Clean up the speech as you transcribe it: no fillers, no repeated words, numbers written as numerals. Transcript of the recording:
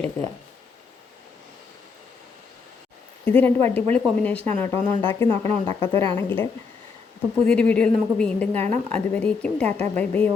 എടുക്കുക. ഇത് രണ്ടും അടിപൊളി കോമ്പിനേഷനാണ് കേട്ടോ. ഒന്ന് ഉണ്ടാക്കി നോക്കണം ഉണ്ടാക്കാത്തവരാണെങ്കിൽ. അപ്പോൾ പുതിയൊരു വീഡിയോയിൽ നമുക്ക് വീണ്ടും കാണാം. അതുവരേക്കും ടാറ്റ, ബൈ ബൈ.